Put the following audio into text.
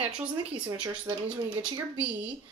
Naturals in the key signature, so that means when you get to your B,